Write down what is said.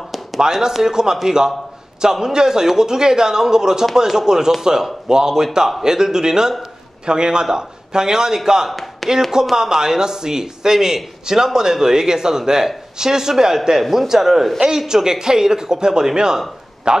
마이너스 1, b가. 자, 문제에서 요거 두 개에 대한 언급으로 첫 번째 조건을 줬어요. 뭐 하고 있다? 얘들 둘이는 평행하다. 평행하니까 1, 마이너스 2. 쌤이 지난번에도 얘기했었는데 실수배 할 때 문자를 A 쪽에 K 이렇게 곱해버리면